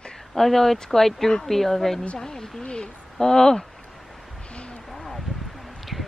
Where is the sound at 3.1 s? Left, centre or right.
Centre.